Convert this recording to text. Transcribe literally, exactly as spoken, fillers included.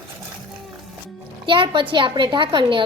ત્યાર પછી આપણે ઢાંકણને.